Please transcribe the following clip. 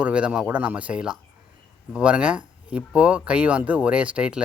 ஒரு விதமாக கூட நம்ம செய்யலாம். இப்போ பாருங்கள், இப்போது கை வந்து ஒரே ஸ்ட்ரைட்டில்.